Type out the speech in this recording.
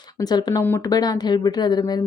ಒಂದು ಸ್ವಲ್ಪ ನಾವು ಮುಟ್ಟಬೇಡ ಅಂತ ಹೇಳಿಬಿಟ್ರೆ ಅದ್ರ ಮೇಲೆ.